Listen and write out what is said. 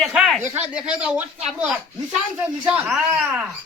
દેખાય. દેખાય દેખાય તો વોટ આપણો નિશાન છે, નિશાન. હા.